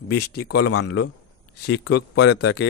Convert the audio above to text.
20টি কলম আনলো। শিক্ষক পরে তাকে